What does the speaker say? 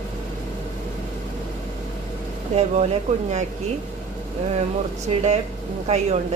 ഇതേപോലെ കുഞ്ഞാക്കി മുറിച്ചിടെ കൈ കൊണ്ട്.